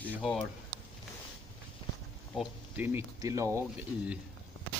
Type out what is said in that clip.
Vi har 80-90 lag i.